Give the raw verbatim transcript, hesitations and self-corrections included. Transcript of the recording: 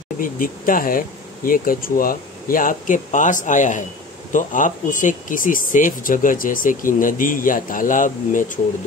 भी दिखता है ये कछुआ या आपके पास आया है तो आप उसे किसी सेफ जगह जैसे कि नदी या तालाब में छोड़ दो।